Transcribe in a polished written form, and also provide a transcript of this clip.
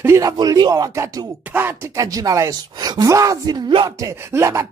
Linavuliwa wakati huu katika jina la Yesu. Vazi lote la